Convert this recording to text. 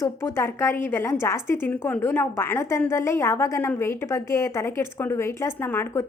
ಸೊಪ್ಪು, ತರಕಾರಿ ಇವೆಲ್ಲ ಜಾಸ್ತಿ ತಿನ್ಕೊಂಡು ನಾವು ಬಾಣತನದಲ್ಲೇ ಯಾವಾಗ ನಮ್ಮ ವೆಯ್ಟ್ ಬಗ್ಗೆ ತಲೆ ಕೆಡಿಸ್ಕೊಂಡು ವೆಯ್ಟ್ ಲಾಸ್ನ ಮಾಡ್ಕೋತೀವಿ.